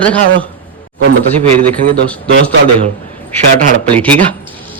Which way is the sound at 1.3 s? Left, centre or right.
Centre.